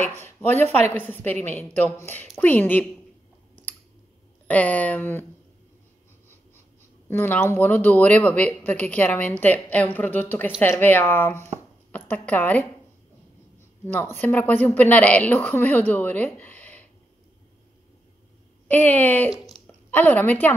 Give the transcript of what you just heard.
Voglio fare questo esperimento. Quindi non ha un buon odore, vabbè, perché chiaramente è un prodotto che serve a attaccare. No, sembra quasi un pennarello come odore. E allora mettiamo.